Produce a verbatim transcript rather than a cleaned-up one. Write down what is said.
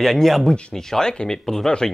Я необычный человек, я подразумеваю, что я